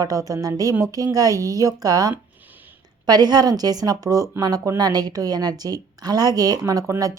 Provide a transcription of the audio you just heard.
అవుతుందండి. ముఖ్యంగా ఈ యొక్క పరిహారం చేసినప్పుడు మనకున్న నెగిటివ్ ఎనర్జీ, అలాగే మనకున్న